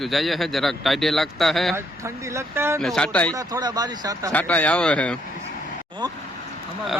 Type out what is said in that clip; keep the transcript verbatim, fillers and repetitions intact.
જઈએ હે, જરાક ટાઢે લાગતા હે. ठंडी लगता है। ને છાંટાઈ- थोड़ा थोड़ा बारिश आता है। છાંટાઈ આવે હે. हमारा।